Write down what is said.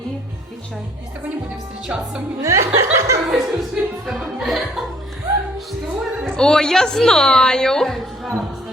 И чай. Мы с тобой не будем встречаться. Мы будем жить с тобой. Что это? О, я знаю.